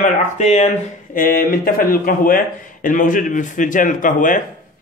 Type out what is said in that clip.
ملعقتين من تفل القهوة الموجود بفنجان القهوة.